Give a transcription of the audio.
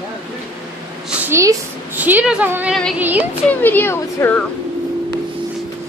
She doesn't want me to make a YouTube video with her.